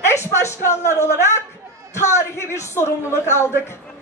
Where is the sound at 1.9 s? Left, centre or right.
Left.